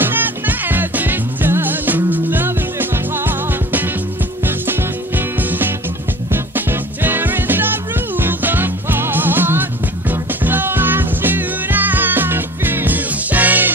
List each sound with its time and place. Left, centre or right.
0.0 s music: right